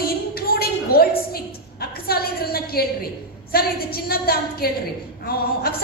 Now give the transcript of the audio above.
Including gold Smith ಅಕ್ಕಸಾಲಿಗರನ್ನ ಕೇಳ್ರಿ, sir ಇದು ಚಿನ್ನದ ಅಂತ ಕೇಳ್ರಿ.